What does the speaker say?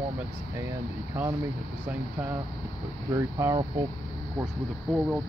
Performance and economy at the same time, but very powerful. Of course, with a four-wheel